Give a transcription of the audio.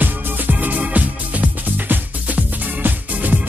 (no speech)